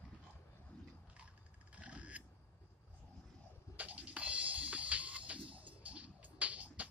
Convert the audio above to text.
(no speech)